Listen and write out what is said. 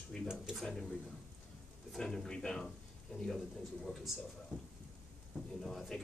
Rebound, defend and rebound, defend and rebound, and the other things will work itself out. You know, I think.